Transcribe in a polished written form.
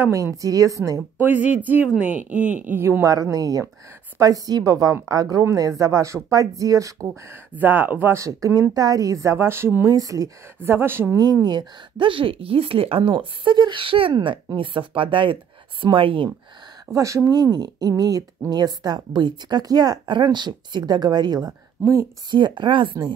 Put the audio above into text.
Самые интересные, позитивные и юморные. Спасибо вам огромное за вашу поддержку, за ваши комментарии, за ваши мысли, за ваше мнение, даже если оно совершенно не совпадает с моим. Ваше мнение имеет место быть. Как я раньше всегда говорила, мы все разные.